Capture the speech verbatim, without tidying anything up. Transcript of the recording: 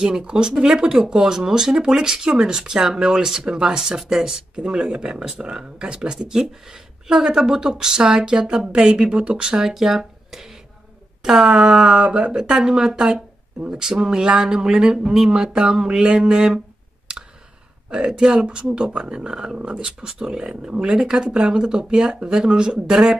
Γενικώς βλέπω ότι ο κόσμος είναι πολύ εξοικειωμένος πια με όλες τις επεμβάσεις αυτές. Και δεν μιλάω για επέμβαση τώρα, κάνεις πλαστική. Μιλάω για τα μποτοξάκια, τα baby μποτοξάκια, τα, τα νήματα. Εντάξει, μου μιλάνε, μου λένε νήματα, μου λένε... Ε, τι άλλο, πώς μου το είπανε ένα άλλο, να δεις πώς το λένε. Μου λένε κάτι πράγματα τα οποία δεν γνωρίζω. Ντρέπ.